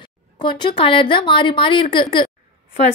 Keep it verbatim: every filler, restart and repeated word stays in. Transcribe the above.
கொஞ்சம் கலர் தான் மாறி மாறி இருக்கு.